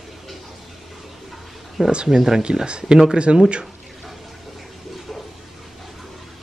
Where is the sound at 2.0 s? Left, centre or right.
Centre.